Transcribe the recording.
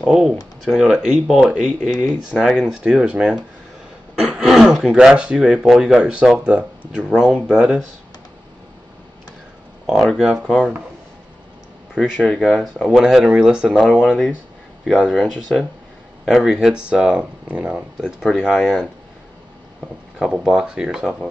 Oh, it's going to go to 8-Ball 888, snagging the Steelers, man. Congrats to you, 8-Ball. You got yourself the Jerome Bettis autograph card. Appreciate it, guys. I went ahead and relisted another one of these if you guys are interested. Every hit's, you know, it's pretty high end. A couple bucks, get yourself a